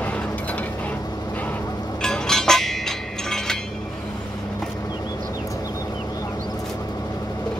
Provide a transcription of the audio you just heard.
(no speech)